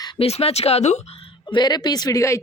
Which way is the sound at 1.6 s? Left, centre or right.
Left.